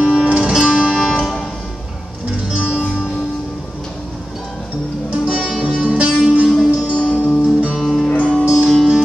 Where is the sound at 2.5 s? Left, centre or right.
Centre.